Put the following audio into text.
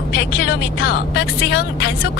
100km 박스형 단속.